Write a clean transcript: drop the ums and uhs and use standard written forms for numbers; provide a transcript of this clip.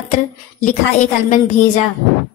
पत्र लिखा एक एल्बम भेजा।